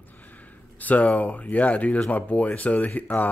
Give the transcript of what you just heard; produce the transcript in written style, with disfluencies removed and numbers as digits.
So yeah, dude, there's my boy. So